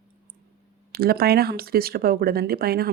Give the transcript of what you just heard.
ఇలా పైన humps disturb అవ్వకూడదండి. పైన.